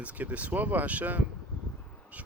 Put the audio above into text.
Więc kiedy słowo Hashem.